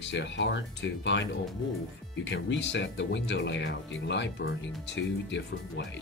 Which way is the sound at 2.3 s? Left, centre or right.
Left.